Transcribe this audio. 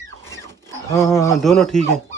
हाँ हाँ हाँ, दोनों ठीक है।